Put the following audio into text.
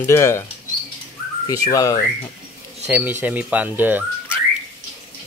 Visual semi-semi panda.